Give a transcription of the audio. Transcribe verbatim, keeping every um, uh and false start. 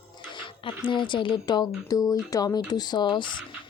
আপনারা চাইলে টক দই, টমেটো সস।